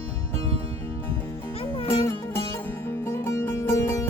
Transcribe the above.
(no speech)